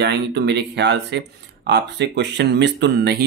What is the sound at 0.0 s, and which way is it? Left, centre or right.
Speech, right.